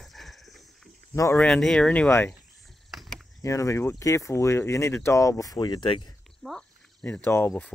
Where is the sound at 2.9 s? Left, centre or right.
Centre.